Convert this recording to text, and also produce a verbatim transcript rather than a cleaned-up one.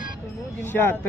शहात्तर.